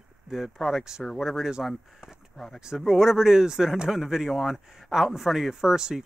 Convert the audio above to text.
the products or whatever it is whatever it is that I'm doing the video on out in front of you first so you